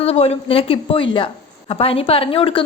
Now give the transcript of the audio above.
പോലും നിനക്കിപ്പോ ഇല്ല. അപ്പം അനി പറഞ്ഞു കൊടുക്കുന്നു.